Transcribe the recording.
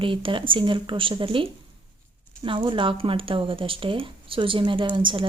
ಈ ಥರ ಸಿಂಗಲ್ ಕ್ರೋಶದಲ್ಲಿ ನಾವು ಲಾಕ್ ಮಾಡ್ತಾ ಹೋಗೋದಷ್ಟೇ. ಸೂಜಿ ಮೇಲೆ ಒಂದು ಸಲ.